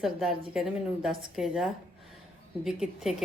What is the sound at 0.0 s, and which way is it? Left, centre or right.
A woman's voice, centre.